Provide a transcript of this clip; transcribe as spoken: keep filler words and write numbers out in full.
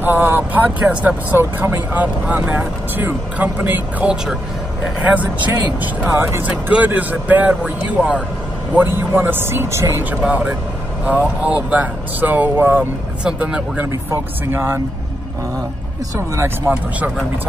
Uh, podcast episode coming up on that too. Company culture. Has it changed? Uh, is it good? Is it bad where you are? What do you want to see change about it? Uh, all of that. So um, it's something that we're gonna be focusing on uh, I guess over the next month or so. We're gonna be talking.